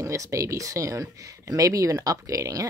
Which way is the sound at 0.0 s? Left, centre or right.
Right.